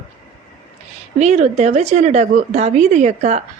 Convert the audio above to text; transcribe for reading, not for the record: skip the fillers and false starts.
వీరు దైవజనుడగు దావీదు యొక్క